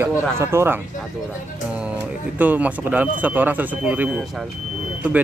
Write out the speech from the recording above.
Satu orang. Satu orang. Satu orang. Oh, itu masuk ke dalam satu orang 110.000. 110. Itu beda.